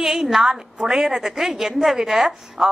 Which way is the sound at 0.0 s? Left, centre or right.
Centre.